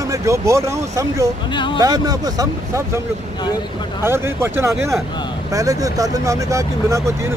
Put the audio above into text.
मैं जो बोल रहा हूँ समझो, बाद में आपको सब समझो। अगर कोई क्वेश्चन आ गए ना, पहले जो तर्जुमे में हमने कहा कि मिना को 3।